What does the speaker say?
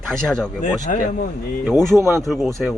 다시 하자고요. 멋있게. 네, 다음에 한번, 예. 예, 55만 원 들고 오세요.